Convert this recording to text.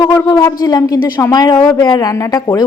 করবো ভাবছিলাম, কিন্তু সময়ের অভাবে আর রান্নাটা করে।